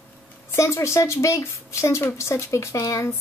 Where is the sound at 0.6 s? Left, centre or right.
Left.